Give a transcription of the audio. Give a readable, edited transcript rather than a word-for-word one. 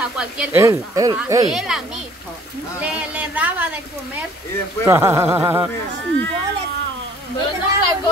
A cualquier cosa. Él. Él a mí. Le daba de comer. Y después. Pero nunca.